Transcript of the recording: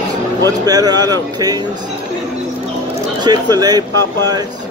What's better out of Cane's, Chick-fil-A, Popeyes?